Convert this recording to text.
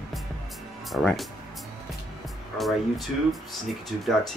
All right. All right, YouTube, sneakertube.tv.